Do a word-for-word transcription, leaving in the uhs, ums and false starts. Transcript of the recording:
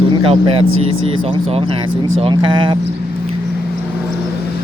ศูนย์ เก้า แปด สี่ สี่ สอง สอง ห้า ศูนย์ สอง ครับ